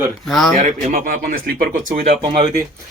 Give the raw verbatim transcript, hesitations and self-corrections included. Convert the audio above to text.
હા. ત્યારે એમાં પણ આપણને સ્લીપર કોચ સુવિધા આપવામાં આવી હતી.